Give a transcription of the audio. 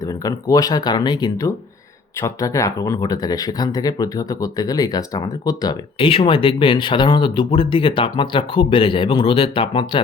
দেবেন, কারণ কুয়াশার কারণেই কিন্তু ছত্রাকের আক্রমণ ঘটে থাকে। সেখান থেকে প্রতিহত করতে গেলে এই কাজটা আমাদের করতে হবে। এই সময় দেখবেন সাধারণত দুপুরের দিকে তাপমাত্রা খুব বেড়ে যায় এবং রোদের তাপমাত্রা।